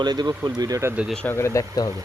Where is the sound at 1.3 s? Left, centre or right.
Left.